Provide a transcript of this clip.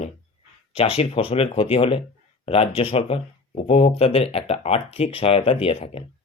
চাষির ফসলের ক্ষতি হলে রাজ্য সরকার উপভোক্তাদের একটা আর্থিক সহায়তা দিয়ে থাকেন।